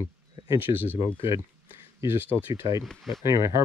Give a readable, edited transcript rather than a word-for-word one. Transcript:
Inches is about good. These are still too tight, but anyway,